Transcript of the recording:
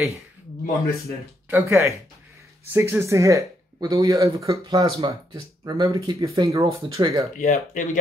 I'm listening. Okay. 6s to hit with all your overcooked plasma. Just remember to keep your finger off the trigger. Yeah, here we go.